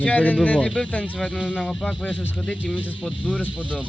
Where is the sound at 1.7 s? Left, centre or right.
Centre.